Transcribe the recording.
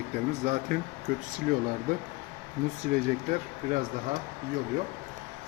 Zaten kötü siliyorlardı. Bunu silecekler biraz daha iyi oluyor.